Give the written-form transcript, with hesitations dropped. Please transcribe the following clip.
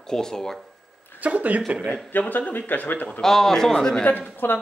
構想は。ちょこっと言ってるね。山ちゃんでも一回喋ったことがあって。あー、そうなんですね。それ見たこ。